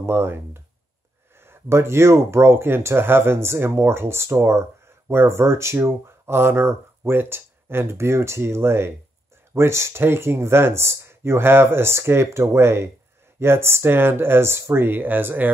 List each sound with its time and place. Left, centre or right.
0.0 s speech: right